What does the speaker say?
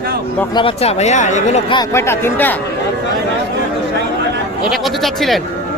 বকনা বাচ্চা ভাইয়া, এগুলো কয়টা? তিনটা। এটা কত চাচ্ছিলেন?